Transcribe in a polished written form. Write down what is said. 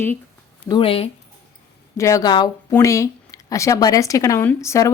धुळे, जळगाव, पुणे अशा बऱ्याच ठिकाणाहून सर्व.